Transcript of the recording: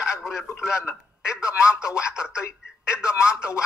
Shacabka reer Puntlandna cidda maanta wax tartay, cidda maanta wax.